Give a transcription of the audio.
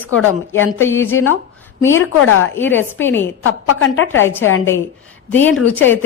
చేసుకోవడం ఎంత ఈజీనో మీరు కూడా ఈ రెసిపీని తప్పకుండా ట్రై చేయండి. దీని రుచి అయితే